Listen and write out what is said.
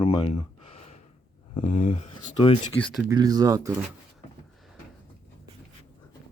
Нормально. Стоечки стабілізатора.